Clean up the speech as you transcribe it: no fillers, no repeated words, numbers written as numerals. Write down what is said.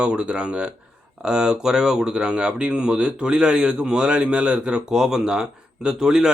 கொடுக்குறாங்க, குறைவாக கொடுக்குறாங்க. அப்படிங்கும்போது தொழிலாளிகளுக்கு முதலாளி மேலே இருக்கிற கோபந்தான் இந்த.